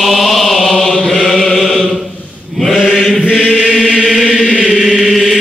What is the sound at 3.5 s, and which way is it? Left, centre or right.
Chant, centre.